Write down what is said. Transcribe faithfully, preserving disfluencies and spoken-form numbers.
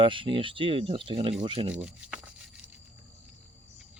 Brush নিয়ে এসেছি, ওই জাস্ট এখানে ঘষে নেব।